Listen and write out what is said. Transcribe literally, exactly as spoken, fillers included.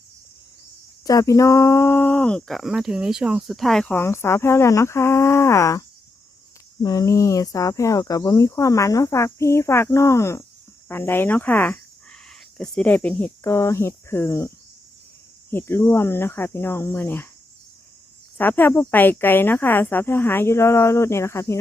จ้าพี่น้องก็มาถึงในช่วงสุดท้ายของสาวแพ้วแล้วเนาะค่ะ มื้อนี้สาวแพ้วกับบ่มีความมันมาฝากพี่ฝากน้องปานใดเนาะค่ะ ก็สิได้เป็นเห็ดก็เห็ดผึ่ง เห็ดร่วมนะคะ พี่น้องมื้อเนี่ย สาวแพ้วบ่ไปไกลนะคะ สาวแพ้วหาอยู่รอๆรถนี่แหละค่ะพี่